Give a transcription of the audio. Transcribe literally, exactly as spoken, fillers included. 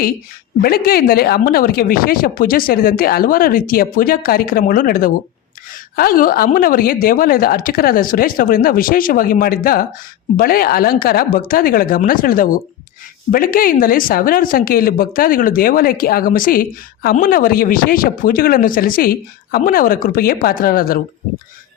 ಬೆಳಗ್ಗೆಯಿಂದಲೇ ಅಮ್ಮನವರಿಗೆ ವಿಶೇಷ ಪೂಜೆ ಸೇರಿದಂತೆ ಹಲವಾರು ರೀತಿಯ ಪೂಜಾ ಕಾರ್ಯಕ್ರಮಗಳು ನಡೆದವು. ಹಾಗೂ ಅಮ್ಮನವರಿಗೆ ದೇವಾಲಯದ ಅರ್ಚಕರಾದ ಸುರೇಶ್ ರವರಿಂದ ವಿಶೇಷವಾಗಿ ಮಾಡಿದ್ದ ಬಳೆಯ ಅಲಂಕಾರ ಭಕ್ತಾದಿಗಳ ಗಮನ ಸೆಳೆದವು. ಬೆಳಗ್ಗೆಯಿಂದಲೇ ಸಾವಿರಾರು ಸಂಖ್ಯೆಯಲ್ಲಿ ಭಕ್ತಾದಿಗಳು ದೇವಾಲಯಕ್ಕೆ ಆಗಮಿಸಿ ಅಮ್ಮನವರಿಗೆ ವಿಶೇಷ ಪೂಜೆಗಳನ್ನು ಸಲ್ಲಿಸಿ ಅಮ್ಮನವರ ಕೃಪೆಗೆ ಪಾತ್ರರಾದರು.